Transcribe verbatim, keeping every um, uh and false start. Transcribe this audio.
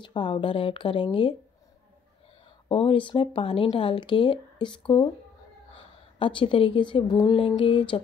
Powder add करेंगे और इसमें पानी डाल के इसको अच्छी तरीके से भून लेंगे जब।